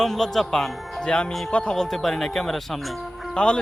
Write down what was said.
লজ্জা পান যে আমি কথা বলতে পারি না ক্যামেরার সামনে, তাহলে।